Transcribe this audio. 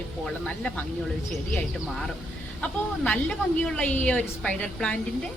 പോലെ നല്ല ഭംഗിയുള്ളൊരു ചെടിയായിട്ട് മാറും. അപ്പോൾ നല്ല ഭംഗിയുള്ള ഈ ഒരു സ്പൈഡർ പ്ലാന്റിന്റെ